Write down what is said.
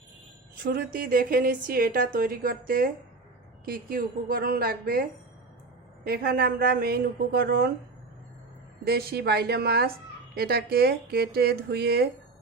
শুরুতেই দেখে নিচ্ছি এটা তৈরি করতে কি কি উপকরণ লাগবে। এখানে আমরা মেইন উপকরণ দেশি বাইলা মাছ, এটাকে কেটে ধুয়ে।